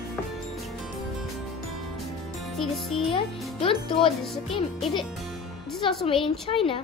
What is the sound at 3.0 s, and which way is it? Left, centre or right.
Speech, centre.